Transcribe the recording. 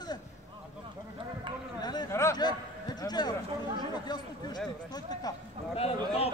Стой така.